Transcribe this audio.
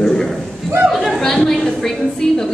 There we are. We're gonna run like the frequency, but